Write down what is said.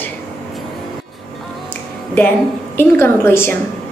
Then, in conclusion,